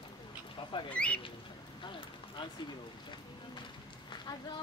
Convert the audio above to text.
पापा गए थे। हाँ, आंसी की।